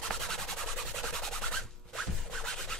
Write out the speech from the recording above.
(no speech)